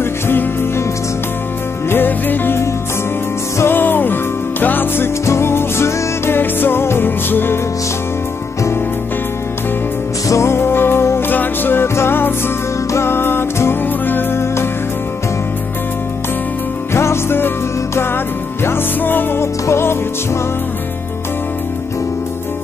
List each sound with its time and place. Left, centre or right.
0.0 s music: left
1.9 s music: left
5.2 s music: left
10.2 s music: left
11.2 s music: left
14.4 s music: left
16.9 s music: left
19.4 s music: left